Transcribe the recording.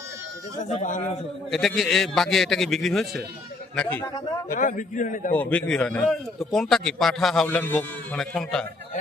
এটা কি বাকি, এটা কি বিক্রি হয়েছে নাকি? ও বিক্রি হয় না। তো কোনটা কি পাঠা হাউলান বোক, মানে কোনটা?